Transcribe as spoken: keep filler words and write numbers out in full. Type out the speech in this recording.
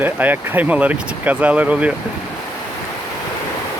Ayak kaymaları, küçük kazalar oluyor.